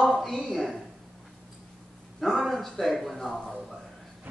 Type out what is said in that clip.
In, not unstable in all our ways.